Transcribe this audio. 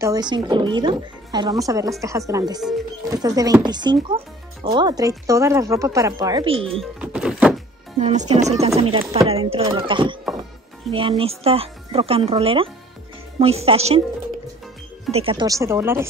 Todo eso incluido. A ver, vamos a ver las cajas grandes. Esta es de 25. Oh, trae toda la ropa para Barbie. Nada más que no se alcanza a mirar para dentro de la caja. Y vean esta rock and rollera. Muy fashion. De $14.